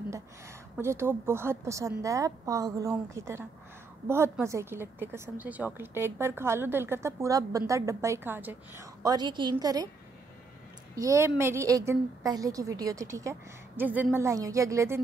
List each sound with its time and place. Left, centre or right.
0.7 s a woman's voice: centre
11.0 s a woman's voice: centre